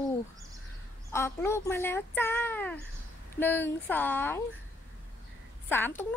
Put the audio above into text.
ออกลูกมาแล้วจ้า 1 2 3ตรง